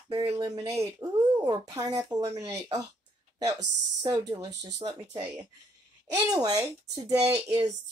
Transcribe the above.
Lemonade. Ooh, or pineapple lemonade. Oh, that was so delicious, let me tell you. Anyway, today is